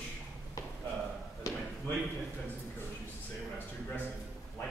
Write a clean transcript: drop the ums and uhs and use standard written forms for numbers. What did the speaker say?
As my late fencing coach used to say when I was too aggressive, like.